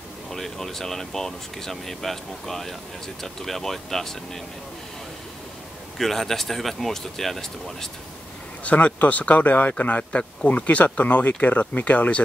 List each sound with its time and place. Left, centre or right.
0.3 s speech: centre
5.9 s speech: centre
8.6 s speech: left